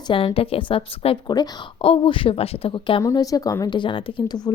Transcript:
চ্যানেলটাকে সাবস্ক্রাইব করে অবশ্যই পাশে থাকো। কেমন হয়েছে কমেন্টে জানাতে কিন্তু ভুল।